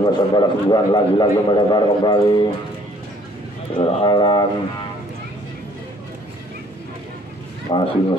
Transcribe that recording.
Bola sembuhan lagi-lagi melebar kembali. Alan masih.